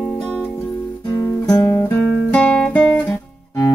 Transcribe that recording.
(no speech)